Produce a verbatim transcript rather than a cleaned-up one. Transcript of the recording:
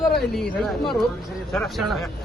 ಇಲ್ಲಿ ರವಿಕುಮಾರ್.